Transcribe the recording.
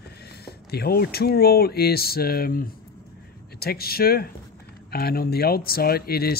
The whole two roll is a texture, and on the outside it is